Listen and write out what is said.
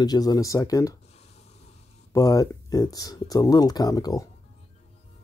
In a second, but it's a little comical.